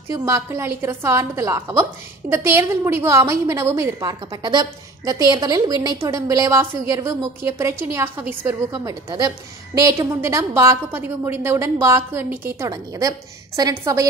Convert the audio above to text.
மக்கள் அளிக்கிற சான்றிதழாகவும் இந்த தேர்தல் முடிவு அமையும் எனவும் எதிர்பார்க்கப்பட்டது. இந்த தேர்தலில் விண்ணை தொடும் விலைவாசி உயர்வு முக்கிய பிரச்சினையாக விஸ்வரூபம் எடுத்தது. நேற்று முன்தினம் வாக்குப்பதிவு முடிந்தவுடன் வாக்கு எண்ணிக்கை தொடங்கியது. செனட் சபையில்